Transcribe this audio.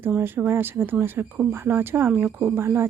তোমরা সবাই? আশা করি তোমরা সবাই খুব ভালো আছো, আমিও খুব ভালো আছি।